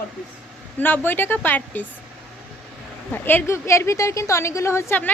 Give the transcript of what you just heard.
90 টাকা per piece. এর ভিতরে কিন্তু অনেকগুলো হচ্ছে আপনার।